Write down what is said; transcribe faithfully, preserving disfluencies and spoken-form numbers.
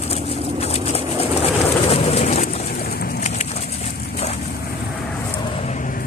(no speech)